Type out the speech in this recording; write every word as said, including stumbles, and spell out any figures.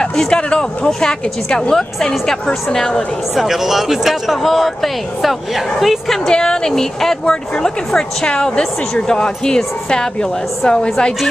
He's got it all, the whole package. He's got looks and he's got personality. So got a lot of he's got the whole thing. So yeah. Please come down and meet Edward. If you're looking for a chow, this is your dog. He is fabulous. So his I D